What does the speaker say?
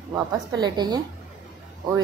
वापस पलटेंगे और।